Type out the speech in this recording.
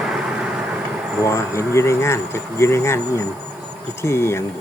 บ่เห็นอยู่ในงาน จักอยู่ในงานอิหยัง พิธีอิหยังบุ